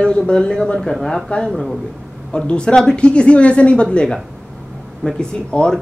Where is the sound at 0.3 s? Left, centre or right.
Centre.